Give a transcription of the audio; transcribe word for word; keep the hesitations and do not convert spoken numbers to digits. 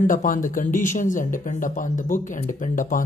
Upon the conditions and depend upon the book and depend upon.